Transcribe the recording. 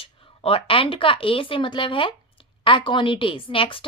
और एंड का ए से मतलब है एकोनिटेज। नेक्स्ट।